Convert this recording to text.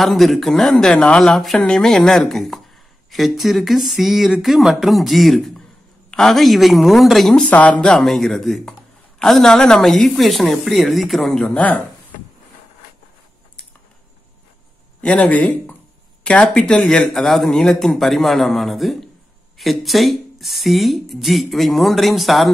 சார்ந்து இருக்குன்னா இந்த நாலு ஆப்ஷன்லயுமே என்ன இருக்கு? ஹெச் இருக்கு, சி இருக்கு மற்றும் ஜி இருக்கு. ஆக இவை மூன்றையும் சார்ந்து அமைகிறது. அதனால நம்ம ஈக்குவேஷன் எப்படி எழுதிக்கிறோம்னு சொன்னா, எனவே கேபிட்டல் எல் அதாவது நீளத்தின் பரிமாணமானது HI C G இவை மூன்றையும் சார்ந்து.